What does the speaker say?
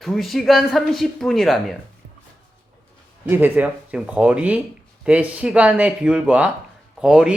2시간 30분이라면 이해되세요? 지금 거리 대 시간의 비율과 거리.